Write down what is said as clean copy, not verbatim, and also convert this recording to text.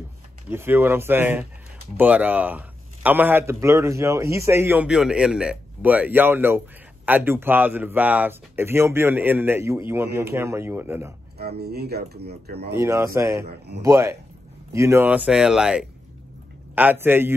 You feel what I'm saying? But I'm gonna have to blur this young. He say he don't be on the internet, but y'all know I do positive vibes. If he don't be on the internet, you want to be on camera? You want no. I mean, you ain't gotta put me on camera. You know what I'm saying? But you know what I'm saying? Like, I tell you.